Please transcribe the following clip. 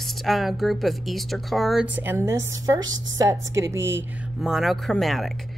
Group of Easter cards, and this first set's going to be monochromatic.